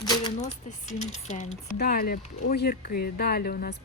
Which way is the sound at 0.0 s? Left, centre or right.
Centre.